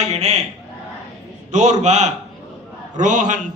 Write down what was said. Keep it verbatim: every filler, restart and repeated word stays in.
ದೋರ್ವ ರೋಹಂತು.